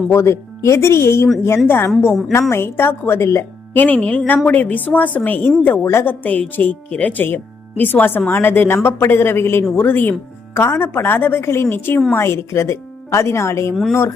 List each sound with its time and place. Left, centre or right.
0.1 s speech: left
3.8 s speech: left
5.8 s speech: left
6.1 s speech: left